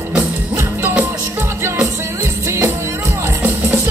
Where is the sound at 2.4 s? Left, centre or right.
Right.